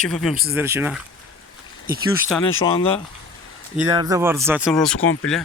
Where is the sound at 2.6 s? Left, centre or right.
Centre.